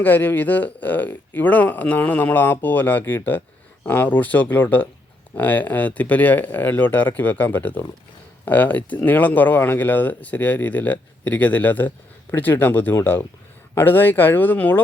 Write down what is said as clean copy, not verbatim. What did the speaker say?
കാര്യം ഇത് ഇവിടെ നിന്നാണ് നമ്മൾ ആപ്പ് പോലെ ആക്കിയിട്ട് റൂട്ട് സ്റ്റോക്കിലോട്ട് തിപ്പലിയിലോട്ട് ഇറക്കി വെക്കാൻ പറ്റത്തുള്ളൂ. നീളം കുറവാണെങ്കിൽ അത് ശരിയായ രീതിയിൽ ഇരിക്കത്തില്ല, അത് പിടിച്ചു കിട്ടാൻ ബുദ്ധിമുട്ടാകും. അടുത്തതായി കഴിവതും മുള.